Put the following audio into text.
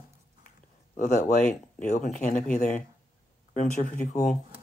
Love that white, the open canopy there. Rims are pretty cool.